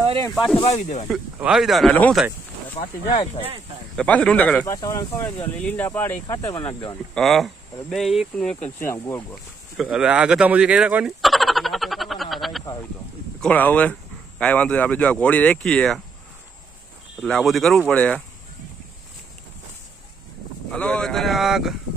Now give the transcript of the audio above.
અરે પાછા વાવી દેવાની. વાવી દેવાના એટલે શું થાય? પાછી જાય થાય. એટલે પાછી ડુંડા કરે. પાછા વાળાને ખવડાવી દેવાનું, લીંડા પાડે એ ખાતરમાં નાખી દેવાનું. હા. એટલે બે એકનું એક જ છે આમ ગોળ ગોળ. અરે આ ગધામાં કઈ રાખવાની? આપણે કરવાના રાખ્યા હોય તો. કોણ આવે? કાંઈ વાંધો નહીં, આપણે જો આ ઘોડી રાખીએ એટલે આ બધું કરવું પડે. હલો, તને આ.